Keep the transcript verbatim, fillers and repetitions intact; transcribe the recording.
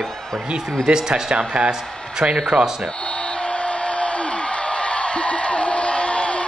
When he threw this touchdown pass to Trainer Crossno.